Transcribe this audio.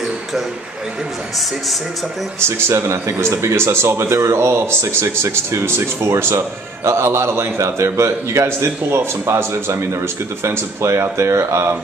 Because it was like 6'6", I think. 6'7", I think, was the biggest I saw, but they were all 6'6", 6'2", 6'4", so a lot of length out there. But you guys did pull off some positives. I mean, there was good defensive play out there.